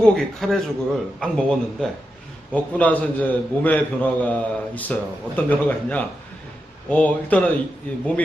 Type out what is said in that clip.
소고기 카레죽을 막 먹었는데 먹고 나서 이제 몸의 변화가 있어요. 어떤 변화가 있냐? 일단은 이 몸이